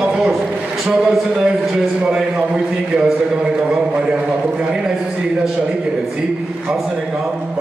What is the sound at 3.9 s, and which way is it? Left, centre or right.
Speech, right.